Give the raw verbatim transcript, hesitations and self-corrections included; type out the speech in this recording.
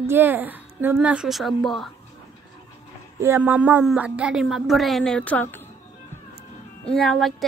Yeah, the message bar. Yeah, my mom, my daddy, my brother, and they're talking. And I like that.